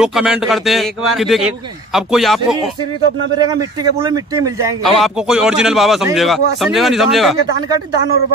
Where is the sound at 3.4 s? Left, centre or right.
Centre.